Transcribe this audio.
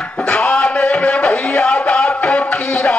खाने में भैया बापू कीड़ा।